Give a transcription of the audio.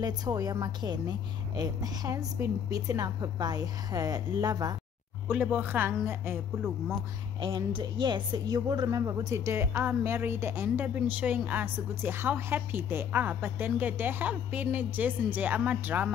Letoya Makhene has been beaten up by her lover, Olebogang Pulumo. And yes, you will remember ukuthi they are married and they've been showing us ukuthi how happy they are, but then there have been just nje ama drama.